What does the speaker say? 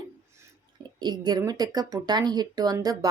ಈ ಗಿರ್ಮಿಟಕ್ಕೆ ಪುಟಾಣಿ ಹಿಟ್ಟು ಒಂದು.